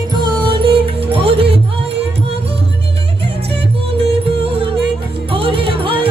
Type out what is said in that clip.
কোলে, ওরে ভাই ফাগুন লেগেছে বনে বনে, ওরে ভাই।